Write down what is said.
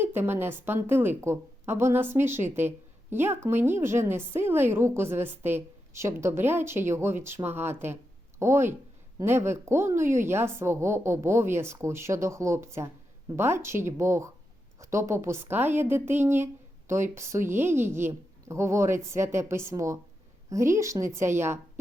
Мене з пантелику або насмішити, як мені вже не сила й руку звести, щоб добряче його відшмагати. Ой, не виконую я свого обов'язку щодо хлопця. Бачить Бог, хто попускає дитині, той псує її, говорить Святе Письмо. Грішниця я.